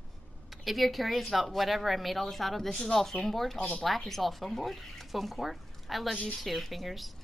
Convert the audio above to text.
If you're curious about whatever I made all this out of, this is all foam board. All the black is all foam board, foam core. I love you too, fingers.